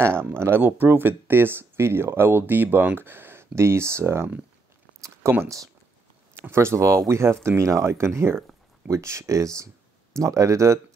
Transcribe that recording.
And I will prove it this video. I will debunk these comments. First of all, we have the Mina icon here, which is not edited.